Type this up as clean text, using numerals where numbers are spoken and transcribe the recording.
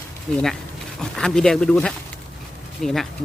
นี่นะตามพี่แดงไปดูนะ นี่นะ